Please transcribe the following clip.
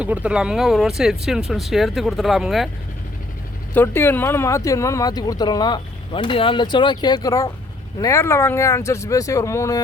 கொடுத்துடலாமுங்க. ஒரு வருஷம் FC insurance எடுத்து கொடுத்துடலாமுங்க. தொட்டி வேணுமானு மாற்றி வேணுமானு மாற்றி கொடுத்துடலாம். வண்டி 4 லட்ச ரூபா கேட்குறோம். நேரில் வாங்க, அனுசரித்து பேசி ஒரு 3.